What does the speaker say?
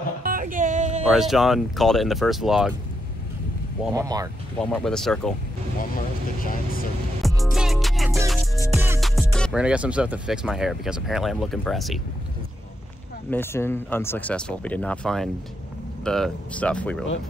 Target. Or as John called it in the first vlog, Walmart. Walmart. Walmart with a circle. Walmart with a giant circle. We're going to get some stuff to fix my hair because apparently I'm looking brassy. Mission unsuccessful. We did not find the stuff we were looking for.